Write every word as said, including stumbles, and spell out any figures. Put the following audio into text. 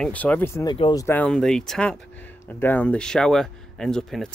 So everything that goes down the tap and down the shower ends up in a